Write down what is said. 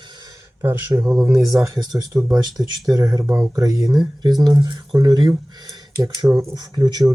Перший головний захист, ось тут бачите 4 герба України різних кольорів. Якщо включу.